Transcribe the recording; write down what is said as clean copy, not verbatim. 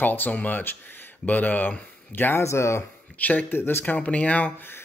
Caught so much. But guys, check this company out.